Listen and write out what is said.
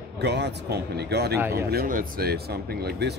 Guards company, guarding company, let's say something like this.